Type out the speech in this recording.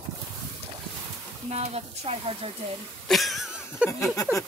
Now that the tryhards are dead.